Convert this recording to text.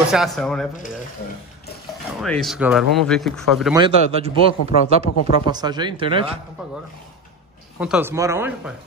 Negociação, né, pai? Então é isso, galera. Vamos ver o que que o Fabrício... Amanhã dá de boa comprar? Dá pra comprar passagem aí, internet? Dá, compra agora. Quantas? Mora onde, pai?